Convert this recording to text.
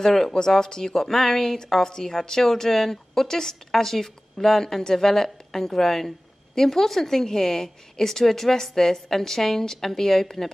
Whether it was after you got married, after you had children, or just as you've learned and developed and grown. The important thing here is to address this and change and be open about.